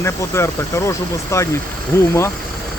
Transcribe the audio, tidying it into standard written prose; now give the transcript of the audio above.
Не потерта, в хорошому стані гума.